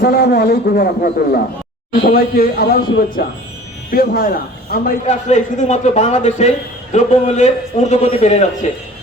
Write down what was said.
আসসালামু আলাইকুম রহমতুল্লাহ। সবাইকে আবার শুভেচ্ছা। প্রিয় ভাইরা, আমরা আসলে শুধুমাত্র বাংলাদেশে দ্রব্যমূল্যের ঊর্ধ্বগতি বেড়ে যাচ্ছে।